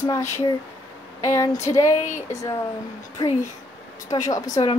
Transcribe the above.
Smash here, and today is a pretty special episode. I'm